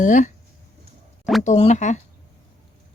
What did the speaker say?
อ ตรงๆนะคะ